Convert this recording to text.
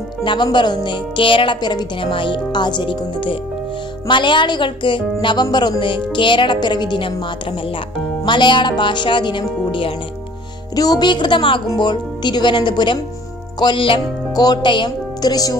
November 1 കേരളപ്പിറവി ദിനമായി ആചരിക്കുന്നത്. മലയാളികൾക്ക് നവംബർ 1 കേരളപ്പിറവി ദിനം മാത്രമല്ല, മലയാള ഭാഷാ ദിനം കൂടിയാണ്. രൂപീകൃതമാകുമ്പോൾ തിരുവനന്തപുരം, കൊല്ലം, കോട്ടയം, തൃശൂർ.